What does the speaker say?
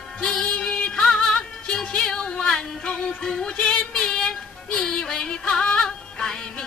你与他锦绣庵中初见面，你为他改名。